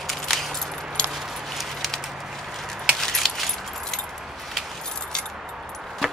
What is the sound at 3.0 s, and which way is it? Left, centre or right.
Keys jangling, centre.